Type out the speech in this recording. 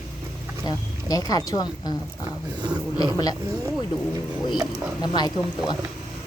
เดี๋ยวอย่าให้ขาดช่วง เออเอาดูเละหมดแล้วอุ้ยดูอุ้ยน้ำลายท่วมตัว